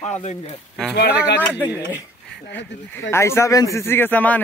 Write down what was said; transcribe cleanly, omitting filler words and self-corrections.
फाड़ देंगे। पिछवाड़ा दिखा दीजिए। आई सब एनसीसी के सामान।